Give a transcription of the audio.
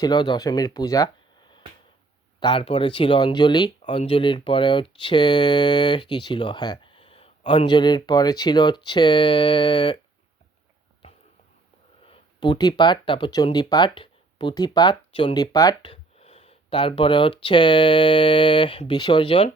ছিল দশমীর পূজা। তারপরে ছিল অঞ্জলি। অঞ্জলির পরে হচ্ছে কী ছিল, হ্যাঁ, অঞ্জলির পরে ছিল হচ্ছে পুঁথিপাঠ, তারপর চণ্ডীপাঠ, পুঁথিপাঠ, চণ্ডীপাঠ, তারপরে হচ্ছে বিসর্জন।